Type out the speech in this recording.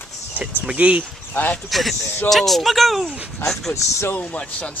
Tits McGee. I have to put so Tits McGoo. I have to put so much sunscreen.